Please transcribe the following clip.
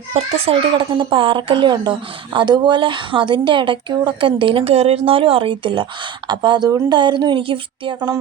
ഇപ്പുറത്തെ സൈഡിൽ കിടക്കുന്ന പാറക്കല്ല് കണ്ടോ, അതുപോലെ അതിന്റെ ഇടയ്ക്കൂടൊക്കെ എന്തെങ്കിലും കയറിയിരുന്നാലും അറിയത്തില്ല. അപ്പോൾ അതുകൊണ്ടായിരുന്നു എനിക്ക് വൃത്തിയാക്കണം.